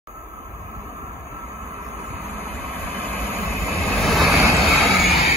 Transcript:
(no speech)